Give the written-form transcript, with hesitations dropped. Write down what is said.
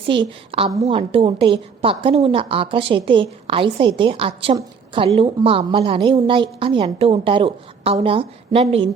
అమ్ము అంటూ ఉంటే పక్కన ఉన్న ఆకాష్ అయితే ఐస్ అయితే అచ్చం కళ్ళు మా అమ్మలానే ఉన్నాయి అని అంటూ ఉంటారు. అవునా, నన్ను?